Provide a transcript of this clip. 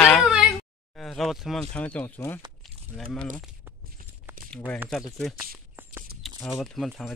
Rubber thumani thangwi tongo chwng. Nai mano. Goyang chatwtwi. Rubber thumani thangwi.